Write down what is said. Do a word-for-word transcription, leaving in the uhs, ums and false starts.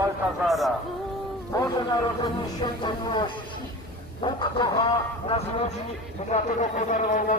Baltazara. Boże Narodzenie, święto miłości. Bóg kocha nas ludzi i dlatego podarował nam.